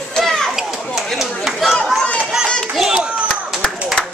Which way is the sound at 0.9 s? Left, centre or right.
Centre.